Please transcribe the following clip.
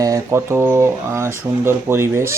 কত সুন্দর পরিবেশ।